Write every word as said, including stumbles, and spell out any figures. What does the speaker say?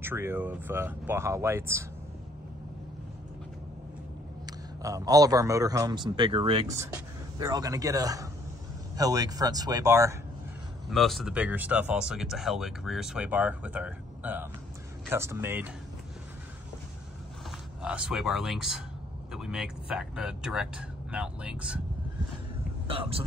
Trio of uh, Baja lights. Um, all of our motorhomes and bigger rigs, they're all gonna get a Hellwig front sway bar. Most of the bigger stuff also gets a Hellwig rear sway bar with our um, custom-made uh, sway bar links that we make, the fact, the direct mount links. Um, so.